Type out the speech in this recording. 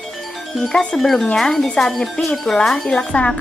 Jika sebelumnya di saat Nyepi itulah dilaksanakan